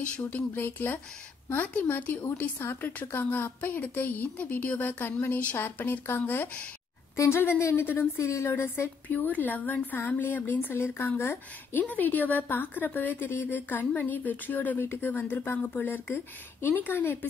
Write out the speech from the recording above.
Shooting பிரேக்ல மாத்தி மாத்தி ஊட்டி சாப்பிட்டுட்டு இருக்காங்க. அப்ப எடுத்த இந்த வீடியோவை கண்மணி ஷேர் பண்ணிருக்காங்க. தென்றல் வந்து என்னை தொடும் சீரியலோட set pure love and family அப்படின்னு சொல்லியிருக்காங்க. இந்த வீடியோவை பாக்குறப்பவே தெரியுது கண்மணி வெற்றியோட வீட்டுக்கு வந்திருப்பாங்க போல இருக்கு. இன்னைக்கான